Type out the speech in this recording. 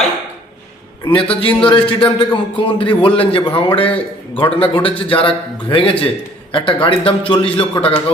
Netaji indoor stadium থেকে মুখ্যমন্ত্রী বললেন যে ভাঙড়ে ঘটনা ঘটেছে, যারা ভেঙেছে একটা গাড়ির দাম 40 লক্ষ টাকা।